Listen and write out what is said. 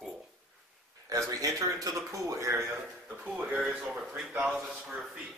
Pool. As we enter into the pool area, the pool area is over 3,000 square feet.